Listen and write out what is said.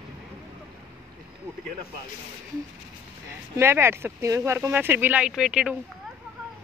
टूट गया ना, भागना पड़ेगा। मैं बैठ सकती हूँ इस बार को, मैं फिर भी लाइट वेटेड हूँ।